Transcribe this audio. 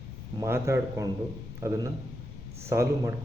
ಮಾತಾಡಿಕೊಂಡು ಅದನ್ನು ಸಾಲ್ವ್.